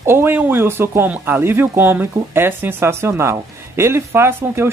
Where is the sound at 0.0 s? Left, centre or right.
Right.